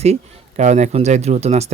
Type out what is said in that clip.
কারণ এখন যাই দ্রুত নাস্তা।